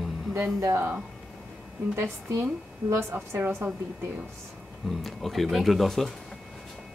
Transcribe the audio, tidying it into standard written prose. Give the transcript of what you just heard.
Then the intestine, loss of serosal details. Okay, ventral dorsal.